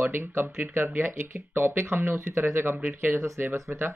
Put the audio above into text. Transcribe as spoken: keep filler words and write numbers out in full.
According complete कर लिया है। एक एक टॉपिक हमने उसी तरह से कंप्लीट किया जैसा सिलेबस में था।